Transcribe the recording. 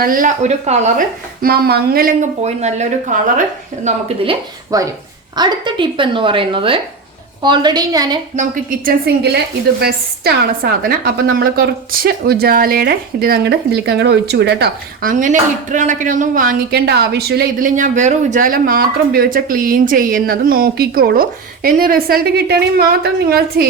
നല്ല ഒരു കളറ്, മങ്ങലങ്ങ് പോയി നല്ലൊരു കളറ് നമുക്കിതിൽ വരും. അടുത്ത ടിപ്പ് എന്ന് പറയുന്നത്, ഓൾറെഡി ഞാൻ നമുക്ക് കിച്ചൺ സിങ്കിൽ ഇത് ബെസ്റ്റാണ് സാധനം. അപ്പം നമ്മൾ കുറച്ച് ഉജാലയുടെ ഇത് അങ്ങോട്ട് ഇതിലേക്ക് അങ്ങോട്ട് ഒഴിച്ചു വിടാം കേട്ടോ. അങ്ങനെ ലിറ്റർ കണക്കിനൊന്നും വാങ്ങിക്കേണ്ട ആവശ്യമില്ല. ഇതിൽ ഞാൻ വെറും ഉജാല മാത്രം ഉപയോഗിച്ച ക്ലീൻ ചെയ്യുന്നത് നോക്കിക്കോളൂ. എന്ന് റിസൾട്ട് കിട്ടുകയാണെങ്കിൽ മാത്രം നിങ്ങൾ.